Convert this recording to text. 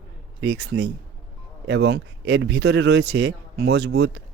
Risk নেই। এবং এর ভিতরে রয়েছে মজবুত।